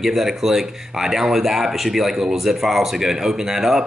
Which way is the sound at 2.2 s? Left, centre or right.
Centre.